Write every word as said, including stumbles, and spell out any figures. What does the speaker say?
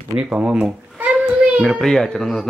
У них, по-моему, мероприятие.